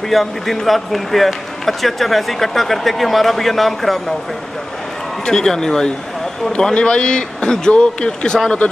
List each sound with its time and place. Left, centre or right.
0.1 s speech: centre
5.2 s speech: centre
6.5 s speech: left